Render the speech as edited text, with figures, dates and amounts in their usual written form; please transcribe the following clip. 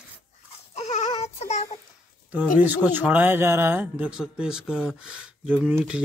तो अभी इसको छोड़ाया जा रहा है, देख सकते हैं इसका जो मीट।